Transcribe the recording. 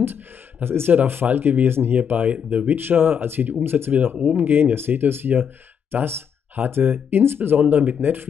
Das ist ja der Fall gewesen hier bei The Witcher, als hier die Umsätze wieder nach oben gehen. Ihr seht es hier, das hatte insbesondere mit Netflix